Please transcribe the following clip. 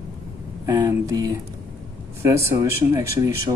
And the third solution actually